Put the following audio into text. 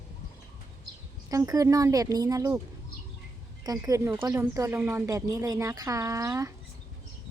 กลางคืนนอนแบบนี้นะลูก กลางคืนหนูก็ล้มตัวลงนอนแบบนี้เลยนะคะ